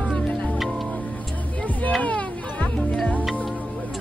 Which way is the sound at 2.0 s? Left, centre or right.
Left.